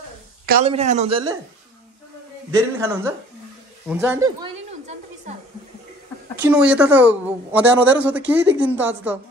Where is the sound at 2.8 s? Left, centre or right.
Centre.